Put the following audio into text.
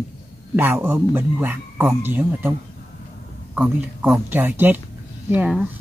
Đau ốm bệnh hoạn còn gì nữa mà tu, còn chờ chết. Dạ.